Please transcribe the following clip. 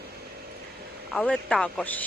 Але також.